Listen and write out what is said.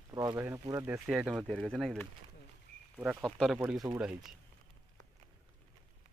ପ୍ରୟୋଗ ହେଇନି, ପୁରା ଦେଶୀ ଆଇଟମ୍ ତିଆରି କରିଛି ନାଇଁ କି? ପୁରା ଖତରେ ପଡ଼ିକି ସବୁଗୁଡ଼ା ହେଇଛି।